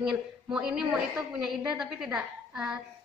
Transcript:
Ingin mau ini mau itu, punya ide tapi tidak.